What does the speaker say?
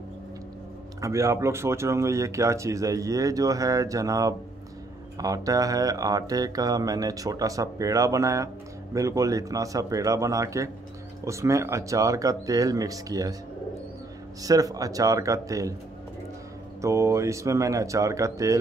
अभी आप लोग सोच रहे होंगे ये क्या चीज़ है। ये जो है जनाब आटा है। आटे का मैंने छोटा सा पेड़ा बनाया, बिल्कुल इतना सा पेड़ा बना के उसमें अचार का तेल मिक्स किया है, सिर्फ अचार का तेल। तो इसमें मैंने अचार का तेल।